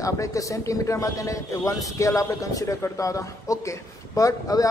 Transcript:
આપણે કે સેન્ટીમીટરમાં તેને વન સ્કેલ આપણે કન્સિડર કરતા હતા, ઓકે. બટ હવે.